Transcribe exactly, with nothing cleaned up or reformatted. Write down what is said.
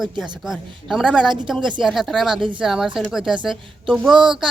কইতে আছে কর আমরা বেড়া দিতাম গেছি আর হেতারা বাদে দিছে। আমার ছেলে কইতে আছে তবুও।